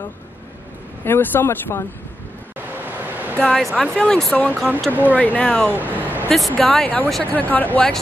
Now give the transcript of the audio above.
And it was so much fun. Guys, I'm feeling so uncomfortable right now. This guy, I wish I could have caught it. Well, actually,